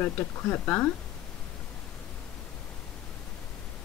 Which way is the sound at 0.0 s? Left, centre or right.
Left.